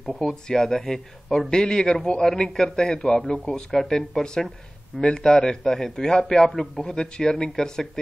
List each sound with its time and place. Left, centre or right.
0.1 s a man's voice: centre